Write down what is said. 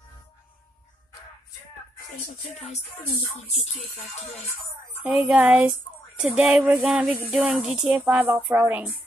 Okay guys, we're gonna be playing GTA 5 today. Hey guys, today we're gonna be doing GTA 5 off-roading.